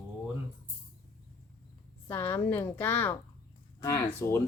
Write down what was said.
0 319 50